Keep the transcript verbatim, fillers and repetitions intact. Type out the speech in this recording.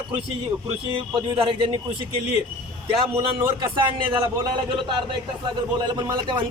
कृषी कृषी पदवीधारक ज्यांनी कृषी केली आहे त्या मुलांवर कसा अन्याय झाला. बोलायला गेलो तर अर्धा एक तास लागेल बोलायला, पण मला त्या.